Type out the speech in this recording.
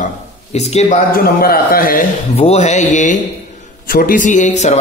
इसके बाद जो नंबर आता है वो है ये छोटी सी एक।